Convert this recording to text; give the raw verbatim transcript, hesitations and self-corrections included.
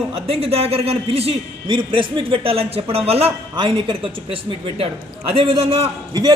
అద్దంకి దయాకర్ గారిని పిలిచి మీరు ప్రెస్ మీట్ పెట్టాలని చెప్పడం వల్ల ఆయన ఇక్కడికి వచ్చి ప్రెస్ మీట్ పెట్టాడు. అదేవిధంగా వివేక్.